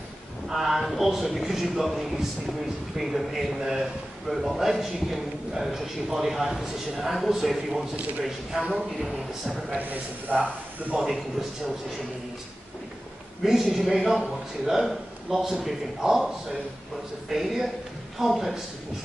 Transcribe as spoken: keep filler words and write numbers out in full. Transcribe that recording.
And also, because you've got these degrees of freedom in the robot legs, you can uh, adjust your body height, position and angle. So if you wanted to raise your camera up, you don't need a separate mechanism for that. The body can just tilt as you need. Reasons you may not want to though, lots of moving parts, so points of failure, complex to control.